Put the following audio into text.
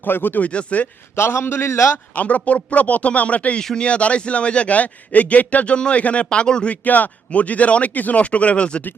ক্ষয়ক্ষতি হইতেছে। তো আলহামদুলিল্লাহ আমরা পুরো প্রথমে আমরা একটা ইস্যু নিয়ে দাঁড়াইছিলাম এই জায়গায়, এই গেটটার জন্য এখানে পাগল ঢুইকা মসজিদের অনেক কিছু নষ্ট করে ফেলছে, ঠিক।